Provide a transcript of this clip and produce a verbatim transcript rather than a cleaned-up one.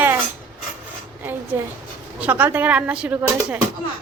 এই যে সকাল থেকে রান্না শুরু করেছে।